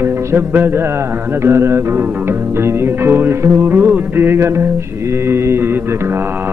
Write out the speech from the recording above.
Shabadaanad aragu idinkoon shuruud dhigan shiidka.